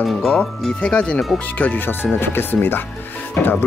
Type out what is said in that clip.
거, 이 세 가지는 꼭 지켜주셨으면 좋겠습니다. 자,